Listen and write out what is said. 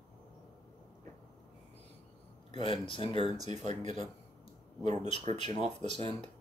Go ahead and send her and see if I can get a little description off the send.